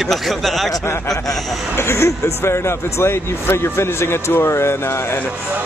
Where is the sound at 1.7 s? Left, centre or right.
Left.